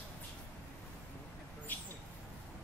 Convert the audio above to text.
Movement ko.